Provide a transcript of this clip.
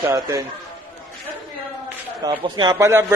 Sa atin. Tapos nga pala,